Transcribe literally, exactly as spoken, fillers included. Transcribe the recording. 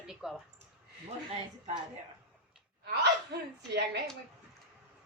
ดีกว่าวะ บ่ได้สิตายแล้ว เอาเสียงได้มึง